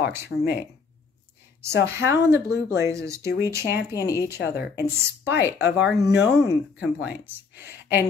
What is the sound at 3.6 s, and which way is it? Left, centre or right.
Speech, left.